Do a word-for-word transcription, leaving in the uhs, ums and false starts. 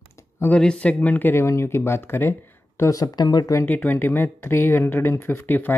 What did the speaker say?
अगर इस सेगमेंट के रेवेन्यू की बात करें तो सितंबर twenty twenty में three hundred fifty five.